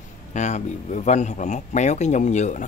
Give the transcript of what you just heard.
Bị vân hoặc là móc méo cái nhông nhựa nó.